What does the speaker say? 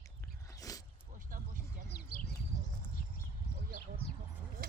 Boştan boşa kendini yoruyor. Oraya korkma.